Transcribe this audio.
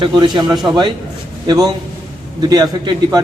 করেছি আমরা সবাই এবং দুটি অ্যাফেক্টেড ডিপার্টমেন্ট।